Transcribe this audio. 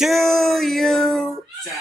To you.